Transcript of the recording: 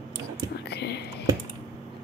Okay.